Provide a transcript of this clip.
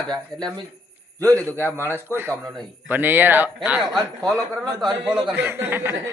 આપ્યા એટલે અમે જોઈ લીધું કે આ માણસ કોઈ કામનો નહીં. પણ યાર એને અનફોલો કરેલો તો અનફોલો કરી દો.